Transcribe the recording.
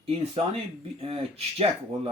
İnsanı çiçek.